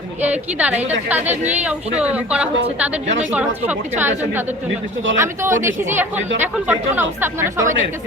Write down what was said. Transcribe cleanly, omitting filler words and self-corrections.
কি দাঁড়ায়? এটা তাদের নিয়েই অবশ্য করা হচ্ছে, তাদের জন্যই করা হচ্ছে, সবকিছু আয়োজন তাদের জন্য। আমি তো দেখি যে এখন এখন বর্তমান অবস্থা আপনারা সবাই দেখতেছেন।